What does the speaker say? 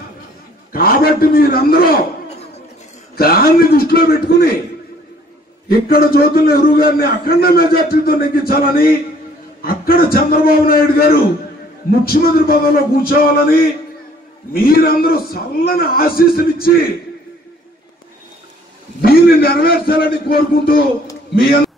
కాబట్టి మీరందరూ దాన్ని దృష్టిలో పెట్టుకుని ఇక్కడ జ్యోతుల నెహ్రూ గారిని అఖండ మెజార్టీతో నెగ్గించాలని, అక్కడ చంద్రబాబు నాయుడు గారు ముఖ్యమంత్రి పదవిలో కూర్చోవాలని మీరందరూ చల్లని ఆశీస్సులు ఇచ్చి దీన్ని నెరవేర్చాలని కోరుకుంటూ మీ.